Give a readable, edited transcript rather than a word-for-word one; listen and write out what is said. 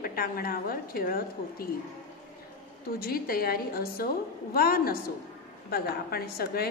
पटांगणावर खेळत होती. तुझी तयारी असो वा नसो. बघा, आपण सगळे.